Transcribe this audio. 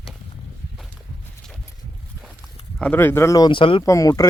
ಆದರೂ ಇದರಲ್ಲೂ ಒಂದು ಸ್ವಲ್ಪ ಮುಟ್ರೆ.